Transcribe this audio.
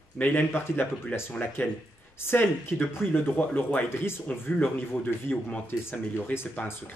Mais il y a une partie de la population, laquelle? Celles qui, depuis le roi Idriss, ont vu leur niveau de vie augmenter, s'améliorer, ce n'est pas un secret.